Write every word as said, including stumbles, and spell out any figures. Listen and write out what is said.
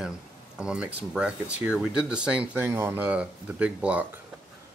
And I'm gonna make some brackets here. We did the same thing on uh, the big block.